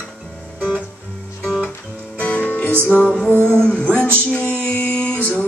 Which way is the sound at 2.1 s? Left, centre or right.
Left.